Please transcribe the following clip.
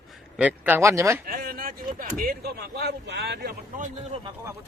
เด็กกลางวันใช่ไหม เออน่าจะรถแบบเห็นก็มากว่าผมว่าเรือมันน้อยนึงรถมาก็ว่า